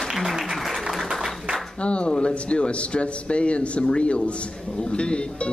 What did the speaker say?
Oh, let's do a Strathspey and some reels. Okay.